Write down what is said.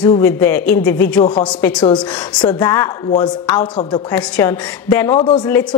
Do with the individual hospitals. So that was out of the question. Then all those little